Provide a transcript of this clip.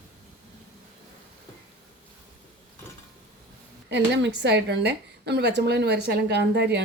എല്ലാം മിക്സ് ആയിട്ടുണ്ട്. നമ്മൾ പച്ചമുളകിന് വരച്ചാലും കാന്താരിയാണ്.